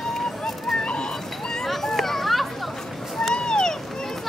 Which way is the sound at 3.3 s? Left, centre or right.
Centre.